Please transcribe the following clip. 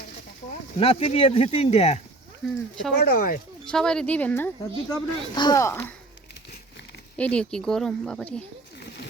নাতি বিয়ে দিছি তিনটা। সবাই দিবেন না? দিতে হবে না। হ্যাঁ। এডিও কি গরম বাবারে।